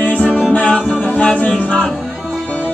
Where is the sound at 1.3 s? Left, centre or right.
Left.